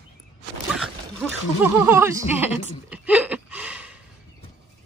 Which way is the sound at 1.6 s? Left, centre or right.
Centre.